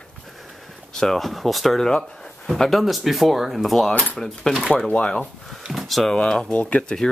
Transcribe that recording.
So we'll start it up. I've done this before in the vlog, but it's been quite a while. So we'll get to hear.